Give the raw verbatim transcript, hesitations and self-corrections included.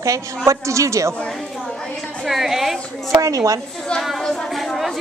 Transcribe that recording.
Okay, what did you do? For A? For anyone.